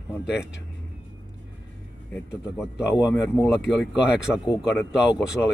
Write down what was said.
On tehty. Että kun ottaa huomioon, että mullakin oli 8 kuukauden tauko.